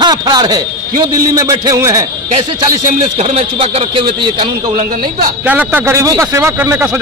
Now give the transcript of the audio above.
फरार है, क्यों दिल्ली में बैठे हुए हैं? कैसे 40 एम्बुलेंस घर में छुपा कर रखे हुए थे? ये कानून का उल्लंघन नहीं था? क्या लगता है गरीबों का सेवा करने का?